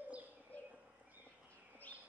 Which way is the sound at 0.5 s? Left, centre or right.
Left.